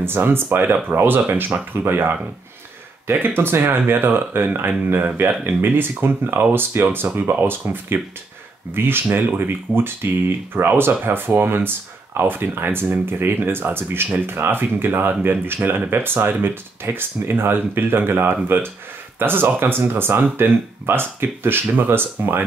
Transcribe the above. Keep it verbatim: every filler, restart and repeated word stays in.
SunSpider Browser Benchmark drüber jagen. Der gibt uns nachher einen Wert, einen Wert in Millisekunden aus, der uns darüber Auskunft gibt, wie schnell oder wie gut die Browser-Performance auf den einzelnen Geräten ist, also wie schnell Grafiken geladen werden, wie schnell eine Webseite mit Texten, Inhalten, Bildern geladen wird. Das ist auch ganz interessant, denn was gibt es Schlimmeres, um einen